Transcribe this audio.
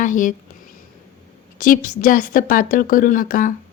आहेत. चिप्स जास्त पातळ करू नका.